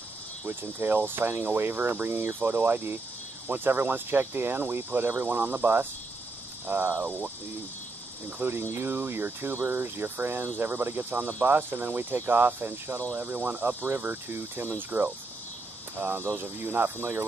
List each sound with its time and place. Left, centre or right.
0.5 s speech: right
8.4 s speech: right